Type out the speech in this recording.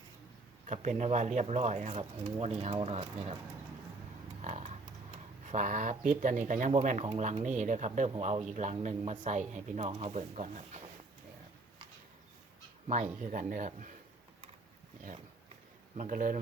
ก็เป็นว่าเรียบร้อยนะครับ หูอันนี้เฮานะครับ นี่ครับ ฝาปิดอันนี้ก็ยังบ่แม่นของหลังนี้เด้อครับเด้อ ผมเอาอีกหลังหนึ่งมาใส่ให้พี่น้องเฮาเบิ่งก่อนครับ นี่ครับ ไม้คือกันนะครับ นี่ครับ มันก็เลย